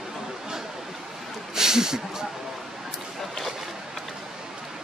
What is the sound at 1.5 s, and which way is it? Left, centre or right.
Speech, centre.